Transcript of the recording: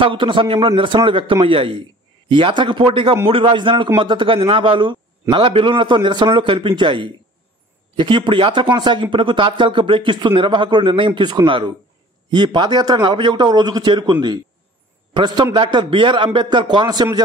సాగుతున్న సమయంలో నిరసనలు వ్యక్తమయ్యాయి. ఈ యాత్రకు పోటీగా మూడు రాజధానులకు మద్దతుగా నినాదాలు, నల్ల బెలూన్లతో నిరసనలు కనిపించాయి. ఇక ఇప్పుడు యాత్ర కొనసాగింపునకు తాత్కాలిక బ్రేక్ ఇస్తూ నిర్వాహకులు నిర్ణయం తీసుకున్నారు. ఈ పాదయాత్ర 41వ రోజుకు చేరుకుంది. ప్రస్తుతం డాక్టర్ బిఆర్ అంబేద్కర్ కోనసీమ.